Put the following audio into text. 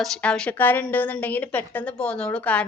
ആവശ്യക്കാരുണ്ടെന്നുണ്ടെങ്കിൽ പെട്ടെന്ന് പോന്നോളൂ. കാരണം.